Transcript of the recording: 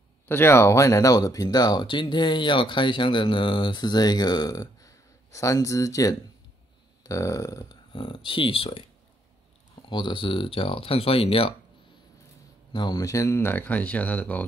大家好，欢迎来到我的频道。今天要开箱的呢是这个三支箭的汽水，或者是叫碳酸饮料。那我们先来看一下它的包。